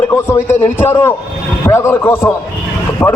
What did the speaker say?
కోసం అయితే నిలిచారో పేదల కోసం.